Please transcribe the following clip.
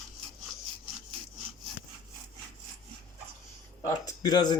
Artık biraz.